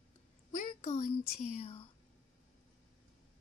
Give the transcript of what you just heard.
We're going to.